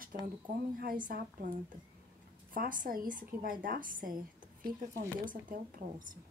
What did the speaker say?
Mostrando como enraizar a planta. Faça isso que vai dar certo. Fica com Deus, até o próximo.